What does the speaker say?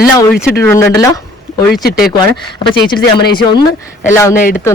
എല്ലാം ഒഴിച്ചിട്ടുണ്ടല്ലോ, ഒഴിച്ചിട്ടേക്കുവാണ്. അപ്പൊ ചേച്ചിയുടെ ഞാൻ പറഞ്ഞു, ചേച്ചി ഒന്ന് എല്ലാം ഒന്ന് എടുത്ത്.